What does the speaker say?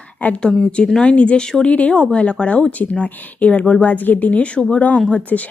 একদমই উচিত নয়। নিজের শরীরে অবহেলা করাও উচিত নয়। এবার বলবো আজকের দিনে শুভ রং হচ্ছে।